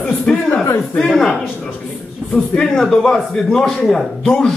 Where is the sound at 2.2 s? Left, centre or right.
Right.